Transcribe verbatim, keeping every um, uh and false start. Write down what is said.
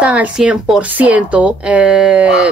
Al cien por ciento. Eh,